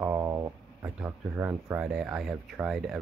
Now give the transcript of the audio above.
I talked to her on Friday. I have tried.